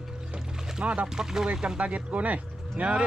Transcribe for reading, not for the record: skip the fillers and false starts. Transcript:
Nah, dapat juga ikan targetku nih. Ini hari.